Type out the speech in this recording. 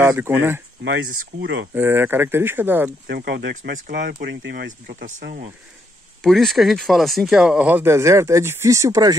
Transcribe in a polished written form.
Arabicum, né? Mais escuro, ó. É, a característica da... Tem um caudex mais claro, porém tem mais brotação, ó. Por isso que a gente fala assim que a rosa deserta é difícil pra